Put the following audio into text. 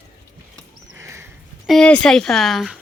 এ Saifa.